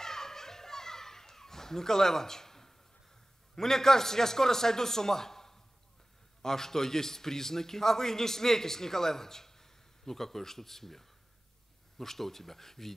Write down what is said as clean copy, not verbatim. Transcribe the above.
Николай Иванович, мне кажется, я скоро сойду с ума. А что, есть признаки? А вы не смейтесь, Николай Иванович. Ну, какой же тут смех? Ну, что у тебя?